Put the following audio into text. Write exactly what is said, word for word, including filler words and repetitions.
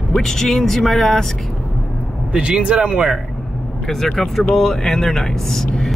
Which jeans, you might ask? The jeans that I'm wearing, because they're comfortable and they're nice.